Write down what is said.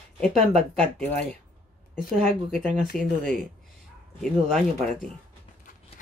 Es para embarcarte, vaya. Eso es algo que están haciendo daño para ti.